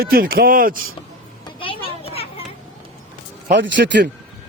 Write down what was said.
Çetin kaç. Hadi Çetin.